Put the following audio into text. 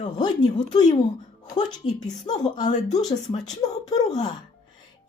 Сьогодні готуємо хоч і пісного, але дуже смачного пирога.